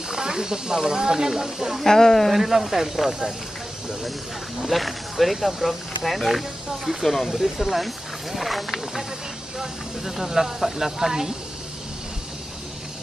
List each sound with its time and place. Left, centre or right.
0.1 s speech: right
1.9 s speech: centre
2.3 s speech: centre
4.6 s speech: centre